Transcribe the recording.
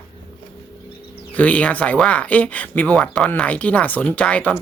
คืออิงอาศัยว่า เอ๊ะ มีประวัติตอนไหนที่น่าสนใจตอน